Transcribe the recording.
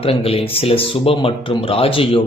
மாற்றங்களில் சில சுப மற்றும் ராஜயோக.